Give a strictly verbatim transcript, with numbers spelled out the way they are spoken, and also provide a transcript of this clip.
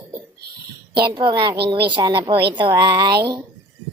Yan po ang aking wish. Sana po ito ay